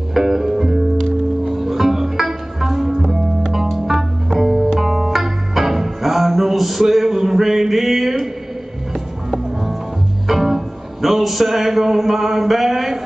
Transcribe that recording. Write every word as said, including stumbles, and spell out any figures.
I no sleigh with reindeer, no sack on my back.